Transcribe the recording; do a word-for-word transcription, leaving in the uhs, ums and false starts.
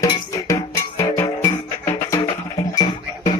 (no speech)